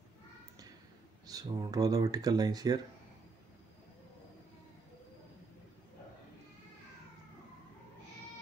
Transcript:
So draw the vertical lines here.